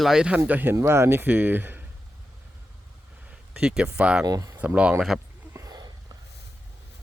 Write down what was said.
ไลท์ท่านจะเห็นว่านี่คือ ที่เก็บฟางสำรองนะครับ